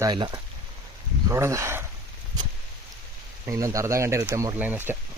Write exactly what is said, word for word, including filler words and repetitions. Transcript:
ಇಲ್ಲ. ನೋಡೋದು, ಇನ್ನೊಂದು ಅರ್ಧ ಗಂಟೆ ಇರುತ್ತೆ ಮೋಟ್ರ್ ಲೈನ್ ಅಷ್ಟೇ.